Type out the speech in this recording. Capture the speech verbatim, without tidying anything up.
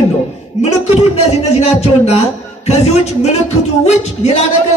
ነው? ምልክቱ እነዚህ እነዚህ ናቸውና ከዚህ ውጭ ምልክቱ ውጭ ሌላ ነገር።